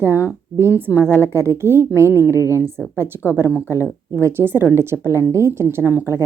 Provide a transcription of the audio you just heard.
ఇక బీన్స్ మసాలా కర్రీకి main ingredients పచ్చి కొబ్బరి ముక్కలు. ఇవి వచ్చేసి 2 చిప్పలండి, చిన్న చిన్న ముక్కలుగా.